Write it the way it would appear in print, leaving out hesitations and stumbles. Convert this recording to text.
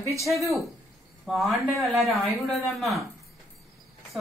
చదువు బాగుండదు, అలా రాయకూడదమ్మా.